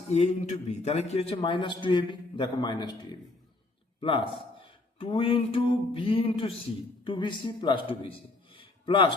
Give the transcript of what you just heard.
A into B, তাহলে কি হচ্ছে? Minus two A B. দেখো, minus two A B plus two into B into C, two B C plus two B C plus.